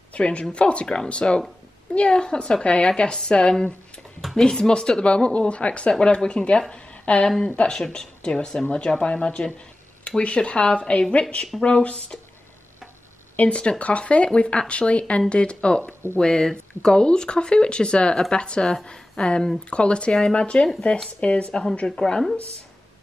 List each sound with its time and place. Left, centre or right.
0.1 s speech: left
5.0 s speech: left
6.7 s a sound: left
7.2 s speech: centre
10.0 s speech: left
13.4 s speech: left
21.5 s speech: left